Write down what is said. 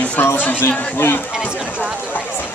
Carlson's incomplete. And it's going to drive the